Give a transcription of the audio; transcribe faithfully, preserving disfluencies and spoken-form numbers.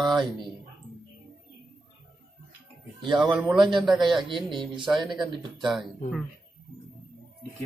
Ini. Ya awal mulanya ndak kayak gini, bisa ini kan dipecah. Ini. Hmm.